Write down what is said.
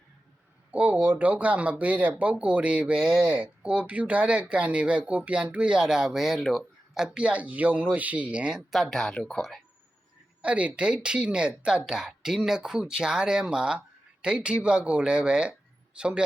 ကိုယ့်ကိုဒုက္ခမပေးတဲ့ပုဂ္ဂိုလ်တွေပဲကိုပြုထားတဲ့ကံတွေပဲကိုပြန်တွေ့ရတာပဲလို့အပြတ်ယုံလို့ရှိရင်သဒ္ဓါလို့ခေါ်တယ်။အဲ့ဒီဒိဋ္ဌိနဲ့သဒ္ဓါဒီနှစ်ခုကြားထဲမှာဒိဋ္ဌိဘက်ကိုလည်းပဲဆုံးဖြတ်